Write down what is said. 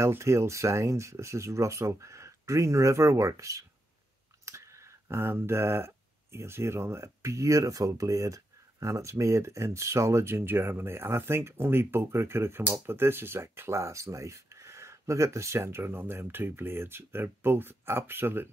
Telltale Signs. This is Russell Green River Works. And you can see it on a beautiful blade, and it's made in Solingen, Germany. And I think only Boker could have come up with this. Is a class knife. Look at the centering on them two blades. They're both absolutely